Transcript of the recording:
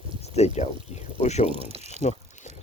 Z tej działki osiągnąć. No.